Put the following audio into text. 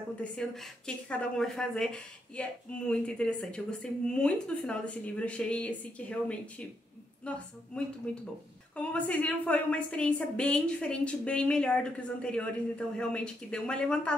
Acontecendo, o que que cada um vai fazer, e é muito interessante. Eu gostei muito do final desse livro, achei esse que realmente, nossa, muito, muito bom. Como vocês viram, foi uma experiência bem diferente, bem melhor do que os anteriores, então realmente que deu uma levantada.